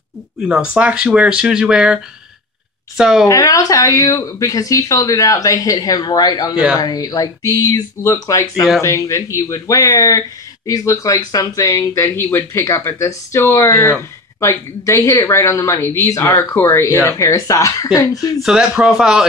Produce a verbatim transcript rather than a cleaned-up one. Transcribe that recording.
you know, slacks you wear, shoes you wear. So, and I'll tell you, because he filled it out, they hit him right on the Yeah. money. Like, these look like something that he would wear. These look like something that he would pick up at the store. Yeah. Like, they hit it right on the money. These Yeah. are Corey in Yeah. a pair of socks. Yeah. So that profile